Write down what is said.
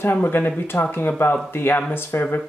Time we're going to be talking about the atmospheric